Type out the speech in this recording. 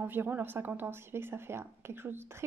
Environ leurs 50 ans, ce qui fait que ça fait quelque chose de très